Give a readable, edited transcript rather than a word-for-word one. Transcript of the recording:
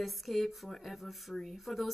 Escape Forever Free. For those